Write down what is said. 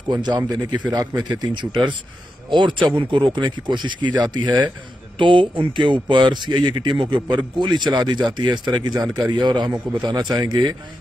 को अंजाम देने की फिराक में थे तीन शूटर्स, और जब उनको रोकने की कोशिश की जाती है तो उनके ऊपर, सीआईए की टीमों के ऊपर गोली चला दी जाती है। इस तरह की जानकारी है। और हम आपको बताना चाहेंगे।